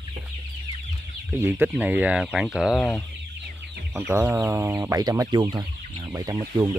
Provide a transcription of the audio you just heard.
Cái diện tích này khoảng cỡ 700 mét vuông thôi, 700 mét vuông.